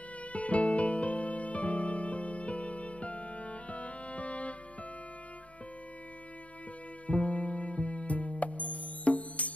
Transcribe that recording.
(no speech)